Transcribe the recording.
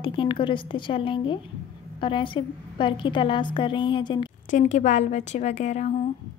कि इनको रिश्ते चलेंगे और ऐसे वर की तलाश कर रही हैं जिनके बाल बच्चे वगैरह हों।